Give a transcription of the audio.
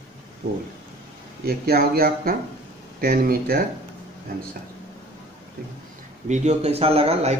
पोल। ये क्या हो गया आपका 10 मीटर आंसर। ठीक है, वीडियो कैसा लगा लाइक।